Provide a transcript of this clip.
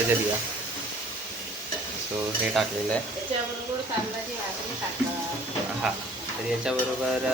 बिया. सो हे टाकलेलं आहे. त्याच्याबरोबर तांदळाची भाकरी टाका. हा, तर याच्याबरोबर.